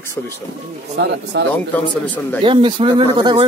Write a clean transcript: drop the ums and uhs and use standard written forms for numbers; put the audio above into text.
Solution, long term solution. Dam mismanagement କଥା।